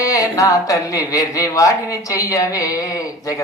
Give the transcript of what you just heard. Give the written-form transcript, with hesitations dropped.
నా తల్లి వెర్రి వాడిని చెయ్యవే. జగ.